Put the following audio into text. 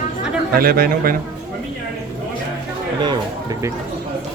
ไปเลยไปน้องไปน้อง ไปเร็วเด็กๆ